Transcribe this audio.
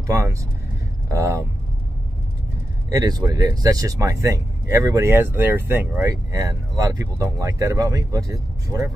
Coupons. It is what it is. That's just my thing. Everybody has their thing, right? And a lot of people don't like that about me, but it's whatever.